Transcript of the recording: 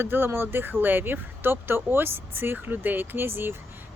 Молодих левів, тобто ось цих людей, князів.